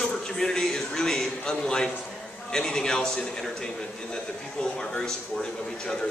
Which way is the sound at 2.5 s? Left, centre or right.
Centre.